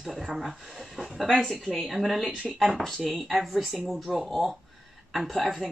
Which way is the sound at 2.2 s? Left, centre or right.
Centre.